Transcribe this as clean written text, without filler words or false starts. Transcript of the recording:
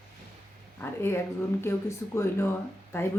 আর এই একজন কেউ কিছু কইল তাই।